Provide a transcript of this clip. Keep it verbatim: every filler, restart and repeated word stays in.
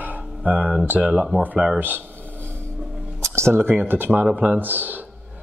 And a lot more flowers. So then looking at the tomato plants.